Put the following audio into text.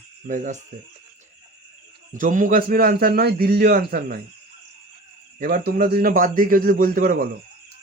বেশ, আসছে। জম্মু কাশ্মীরও আনসার নয়, দিল্লিও আনসার নয়। এবার তোমরা দুজনে বাদ দিয়ে কেউ যদি বলতে পারো বলো।